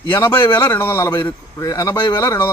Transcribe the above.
80,240.